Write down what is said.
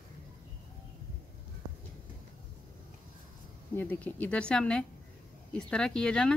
ये देखिए इधर से हमने इस तरह किए जाना।